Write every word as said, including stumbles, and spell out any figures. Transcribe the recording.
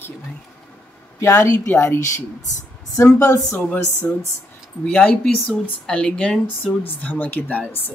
देखिए भाई, प्यारी प्यारी shades, simple sober suits, V I P suits, elegant suits, धमाकेदार।